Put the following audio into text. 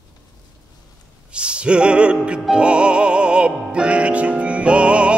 Всегда быть в